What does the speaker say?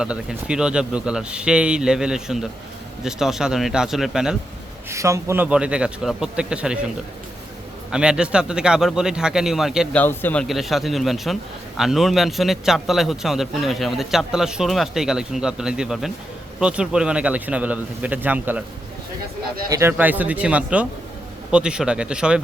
দেখেন, ফিরোজা blue colour, সেই লেভেলের সুন্দর, জাস্ট অসাধারণ। এটা আঁচলের প্যানেল, সম্পূর্ণ বডিতে কাজ করা, প্রত্যেকটা শাড়ি সুন্দর। আমি অ্যাড্রেসটা আপনাদেরকে আবার বলি, ঢাকা নিউ মার্কেট, গাউসিয়া মার্কেটের সাথে নূর ম্যানশন। আর নূর ম্যানশনের চারতলায় হচ্ছে আমাদের পূর্ণিমা শাড়ি। আমাদের চারতলার শোরুমে আসলে এই কালেকশনগুলো আপনারা নিতে পারবেন। প্রচুর পরিমাণে কালেকশন অ্যাভেলেবেল থাকবে। এটা জাম কালার, এটার প্রাইসও দিচ্ছি মাত্র 2500 টাকায়। তো সবাই।